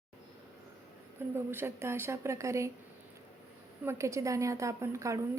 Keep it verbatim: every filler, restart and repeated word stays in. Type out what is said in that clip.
आपण बघू शकता, अशा प्रकारे मक्याचे दाणे आता आपण काढून.